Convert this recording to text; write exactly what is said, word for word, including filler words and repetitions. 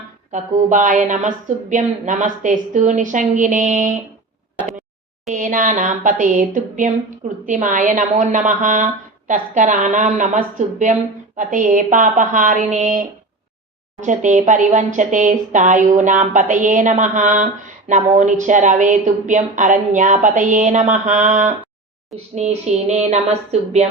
కకుబాయ నమస్తుభ్యం నమస్తేస్తు నిషంగినే. సేనానాం పతయే తుభ్యం కృత్తిమాయ నమో నమః. తస్కరాణాం నమస్తుభ్యం పతయే పాపహారిణే. వంచతే పరివంచతే స్థాయూనాం పతయే నమః. నమో నిచరవే తుభ్యం అరణ్యాపతయే నమః. ఉష్ణీషీనే నమస్తుభ్యం.